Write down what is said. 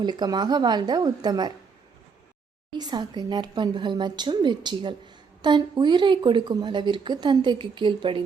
ஒழுக்கமாக வாழ்ந்த உத்தமர். ஈசாக்கின் நற்பண்புகள் மற்றும் வெற்றிகள். தன் உயிரை கொடுக்கும் அளவிற்கு தந்தைக்கு கீழ்ப்படி.